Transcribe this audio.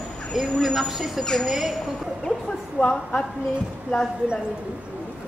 Et où le marché se tenait, autrefois appelée place de la mairie.